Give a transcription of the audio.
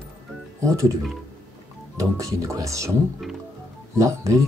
Aujourd'hui, donc une création, la.